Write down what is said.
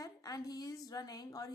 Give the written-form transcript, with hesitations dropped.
And he is running or